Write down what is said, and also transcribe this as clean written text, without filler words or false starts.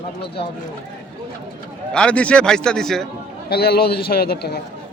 আর দিছে ভাইস্তা দিছে। কালকে লস হয়েছে 6,000 টাকা।